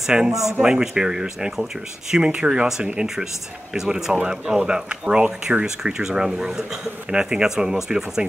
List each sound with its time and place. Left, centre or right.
0.1 s speech: centre